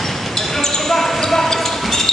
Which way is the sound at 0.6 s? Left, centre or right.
Centre.